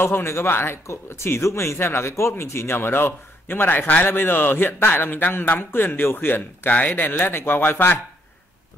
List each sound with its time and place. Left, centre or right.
0.0 s speech: left
6.7 s speech: left